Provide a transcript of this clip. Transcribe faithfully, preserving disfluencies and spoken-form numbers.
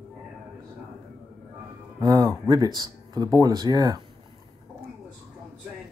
Oh, rivets for the boilers, yeah.